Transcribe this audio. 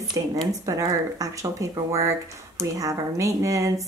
Statements, but our actual paperwork. We have our maintenance.